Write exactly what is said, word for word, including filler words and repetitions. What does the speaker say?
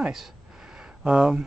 Nice. Um,